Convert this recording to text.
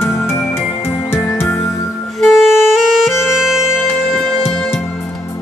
(no speech)